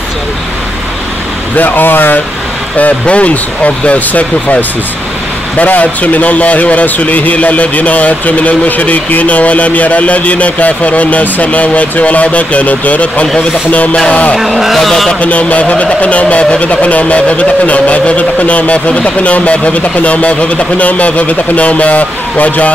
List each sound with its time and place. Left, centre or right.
1.6 s speech: left
2.8 s a man's voice: left
13.9 s music: centre
14.3 s speech: centre
15.1 s a man's voice: left